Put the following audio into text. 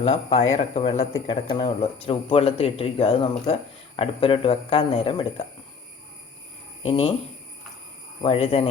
പയറൊക്കെ വെള്ളത്തിൽ കിടക്കണേ ഉള്ളൂ. ഇച്ചിരി ഉപ്പ് വെള്ളത്തിൽ ഇട്ടിരിക്കുക. അത് നമുക്ക് അടുപ്പിലോട്ട് വെക്കാൻ നേരം എടുക്കാം. ഇനി വഴുതന.